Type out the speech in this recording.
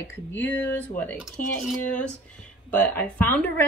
Could use, what I can't use, but I found a